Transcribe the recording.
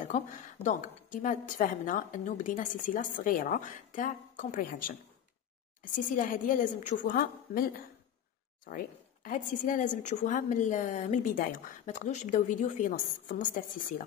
ديالكم. Donc كيما تفاهمنا انه بدينا سلسلة صغيرة تاع comprehension. السلسلة هذه لازم تشوفوها من، sorry، هاد السلسلة لازم تشوفوها من البداية، ما تقدروش تبداو فيديو في النص تاع السلسلة.